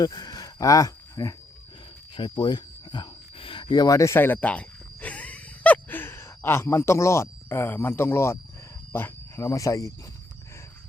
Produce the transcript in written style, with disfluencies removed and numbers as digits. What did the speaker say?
อ่ะเนี่ย ใส่ปุ๋ยอ่ะ เรียกว่าได้ใส่ละตาย อ่ะมันต้องรอด เออมันต้องรอด ไปเรามาใส่อีก